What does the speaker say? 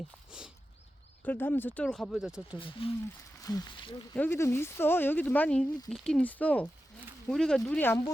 그래도 한번 저쪽으로 가보자, 저쪽으로. 응. 여기도 있어. 여기도 많이 있긴 있어. 우리가 눈이 안 보여.